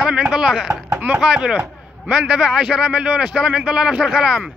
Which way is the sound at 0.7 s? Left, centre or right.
Right.